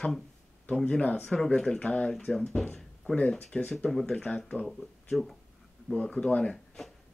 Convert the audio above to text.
참 동기나 선후배들 다 좀 군에 계셨던 분들 다 또 쭉 뭐 그동안에.